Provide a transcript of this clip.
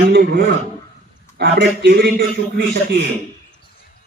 એમનું ઋણ આપણે કેવી રીતે ચૂકવી શકીએ?